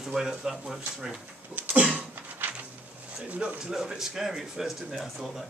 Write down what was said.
The way that that works through. It looked a little bit scary at first, didn't it? I thought that.